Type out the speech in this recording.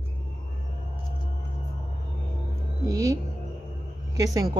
Y que se